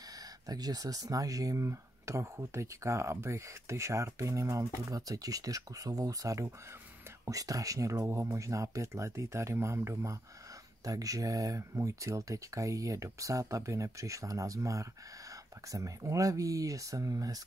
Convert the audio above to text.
Takže se snažím trochu teďka, abych ty šarpiny, mám tu 24 kusovou sadu už strašně dlouho, možná 5 let ji tady mám doma, takže můj cíl teďka je dopsat, aby nepřišla na zmar. Pak se mi uleví, že jsem hezky